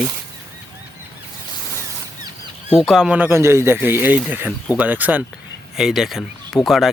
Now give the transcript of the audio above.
পোকা মনে করেন যে এই দেখেন পোকা দেখছেন, এই দেখেন পোকাটা।